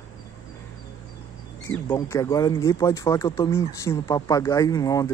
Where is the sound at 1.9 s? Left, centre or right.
Centre.